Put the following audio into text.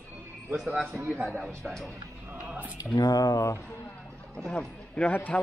What's the last thing you had that was special? No. What I have? You know, I had.